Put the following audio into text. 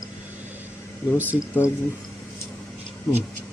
Досить так, ну,